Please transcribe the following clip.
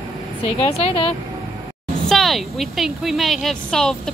See you guys later. So, we think we may have solved the